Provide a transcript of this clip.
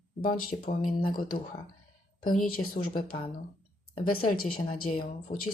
Bądźcie płomiennego ducha, pełnijcie służbę Panu. Weselcie się nadzieją, w ucisku.